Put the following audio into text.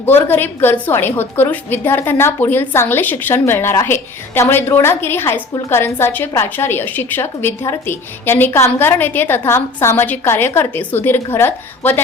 गोरगरीब, गरजू आणि होतकरू विद्यार्थ्यांना पुढील चांगले शिक्षण मिळणार आहे. त्यामुळे द्रोणागिरी हायस्कूल करंजाचे प्राचार्य, शिक्षक, विद्यार्थी यांनी कामगार नेते तथा सामाजिक कार्यकर्ते सुधीर घरत व